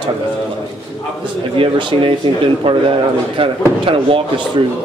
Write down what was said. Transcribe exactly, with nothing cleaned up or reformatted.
Have you ever seen anything been part of that? I mean, kind of, kind of walk us through.